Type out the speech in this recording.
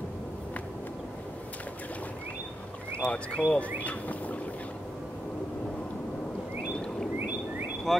Oh, it's cold. Plug.